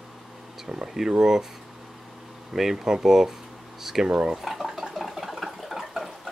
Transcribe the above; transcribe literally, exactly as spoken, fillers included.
Turn my heater off, main pump off, skimmer off.